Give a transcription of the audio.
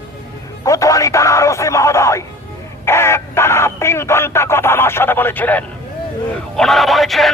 কোতোয়ালি থানার ওসি মহোদয় এক টানা 3 ঘন্টা কথা আমার সাথে বলেছিলেন। ওনারা বলেছিলেন।